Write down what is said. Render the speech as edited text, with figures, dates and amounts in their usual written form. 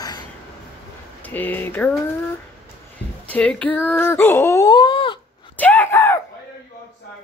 Tigger. Tigger. Oh! Tigger! Why are you outside?